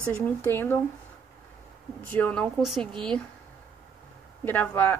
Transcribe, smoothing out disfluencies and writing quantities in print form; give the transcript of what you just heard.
Vocês me entendam de eu não conseguir gravar.